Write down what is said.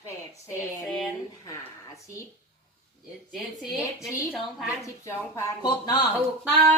850,000 70 72,000 72,000 ครบเนาะ ถูกต้